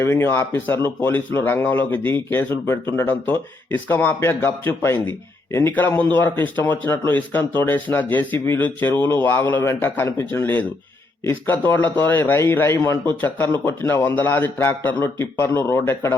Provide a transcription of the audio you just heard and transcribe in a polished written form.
Revenue ఆఫీసర్లు, పోలీసులు రంగంలోకి దిగి కేసులు పెడుతుండటంతో ఇసుక మాఫియా గప్చుప్ అయింది. ఎన్నికల ముందు వరకు ఇష్టం వచ్చినట్లు ఇసుకను తోడేసిన జేసీబీలు చెరువులు, వాగుల వెంట కనిపించడం లేదు. ఇసుక తోడ్లతో రై రై అంటూ చక్కర్లు కొట్టిన వందలాది ట్రాక్టర్లు, టిప్పర్లు రోడ్డెక్కడం.